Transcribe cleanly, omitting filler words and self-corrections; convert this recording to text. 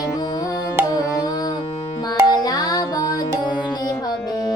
গো, মালা বদলি হবে।